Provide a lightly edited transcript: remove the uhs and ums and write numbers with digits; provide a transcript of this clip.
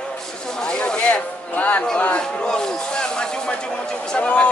Ayo Jeff, pelan pelan. Terus maju maju maju ke sana maju.